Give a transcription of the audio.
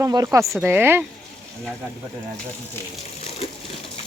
వరకు వస్తుంది. అలాగే అడ్డుపట్టు.